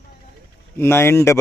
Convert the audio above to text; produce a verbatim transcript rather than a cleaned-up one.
Nine double.